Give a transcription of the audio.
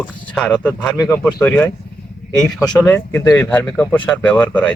সার অর্থাৎ ভার্মিকম্পোস্ট তৈরি হয়। এই ফসলে কিন্তু এই ভার্মিকম্পোস্ট সার ব্যবহার করা হয়।